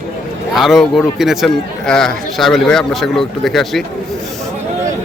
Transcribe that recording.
আরও গরু কিনেছেন সাহেব আলী ভাই, আমরা সেগুলো একটু দেখে আসি।